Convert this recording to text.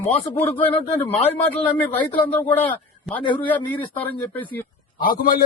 మోసపూరితమైనటువంటి మాయ మాటలు నమ్మి రైతులందరూ కూడా మా నెహ్రూ గారు నీరు ఇస్తారని చెప్పేసి ఆకుమల్లి.